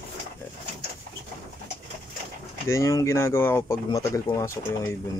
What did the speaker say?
Ganyan yung ginagawa ko pag matagal pumasok yung ibon.